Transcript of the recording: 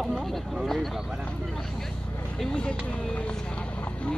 Oui, bah voilà. Et vous êtes...